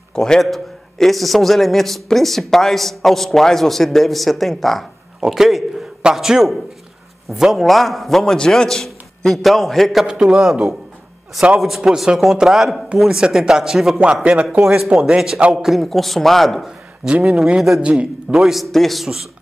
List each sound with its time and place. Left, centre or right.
0.1 s a man's voice: centre
10.0 s a man's voice: centre
14.2 s a man's voice: centre
16.6 s a man's voice: centre